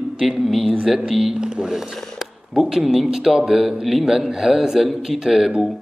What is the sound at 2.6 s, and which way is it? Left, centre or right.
A man's voice, centre.